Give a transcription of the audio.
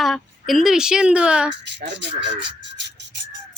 എന്ത് വിഷയം എന്തുവാ?